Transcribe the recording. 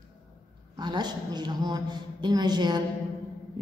معلش نيجي لهون، المجال.